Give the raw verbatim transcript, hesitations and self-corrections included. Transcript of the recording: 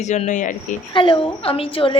জন্যই আর কি। হ্যালো, আমি চলে।